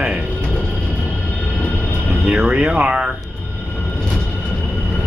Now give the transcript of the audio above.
And here we are.